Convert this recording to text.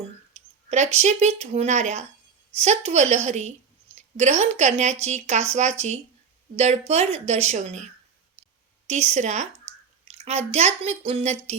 प्रक्षेपित होणाऱ्या सत्वलहरी ग्रहण करण्याची कासवाची धडपड दर्शवणे. तिसरा, आध्यात्मिक उन्नती.